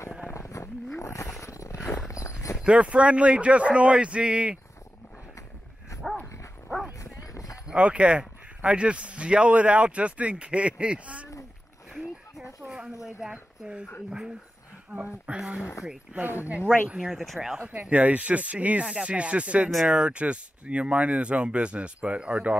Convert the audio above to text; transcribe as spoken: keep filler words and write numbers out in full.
They're friendly, just noisy. Okay. I just yell it out just in case. Um, be careful on the way back. There's a moose uh, along the creek, like Oh, okay. right near the trail. Okay. Yeah, he's just Which we found out by he's he's just sitting accident. there, just you know, minding his own business. But our dog.